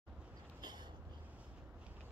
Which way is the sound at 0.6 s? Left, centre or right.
Right.